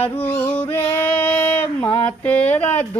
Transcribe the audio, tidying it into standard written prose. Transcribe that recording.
रे माँ तेरा।